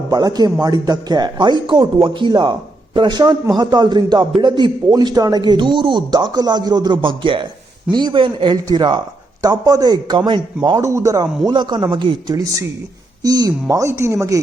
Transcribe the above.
ಬಳಕೆ ಮಾಡಿದ್ದಕ್ಕೆ ಹೈಕೋರ್ಟ್ ವಕೀಲ ಪ್ರಶಾಂತ್ ಮಹತಾಲ್ರಿಂದ ಬಿಡದಿ ಪೊಲೀಸ್ ಠಾಣೆಗೆ ದೂರು ದಾಖಲಾಗಿರೋದ್ರ ಬಗ್ಗೆ ನೀವೇನ್ ಹೇಳ್ತೀರಾ? ತಪ್ಪದೆ ಕಮೆಂಟ್ ಮಾಡುವುದರ ಮೂಲಕ ನಮಗೆ ತಿಳಿಸಿ. ಈ ಮಾಹಿತಿ ನಿಮಗೆ.